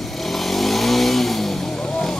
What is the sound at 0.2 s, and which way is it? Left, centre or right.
Vehicle, centre.